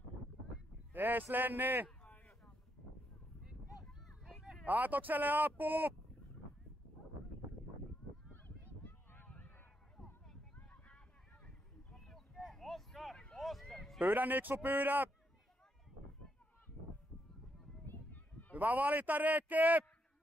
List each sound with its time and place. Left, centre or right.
0.9 s speech: right
4.6 s speech: right
8.3 s honk: left
11.9 s a sound: centre
14.0 s speech: right
17.8 s a sound: left
18.5 s speech: right